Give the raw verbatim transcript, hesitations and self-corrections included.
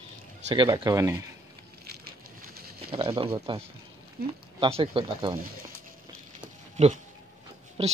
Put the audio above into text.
Sik tak gawane. Ora entuk nggo tas. Hmm? Tasnya kok tak gawane. Duh.